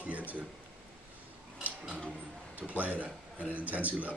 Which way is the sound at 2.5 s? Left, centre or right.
Right.